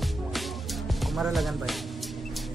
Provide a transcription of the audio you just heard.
Kumara Lagan bhai.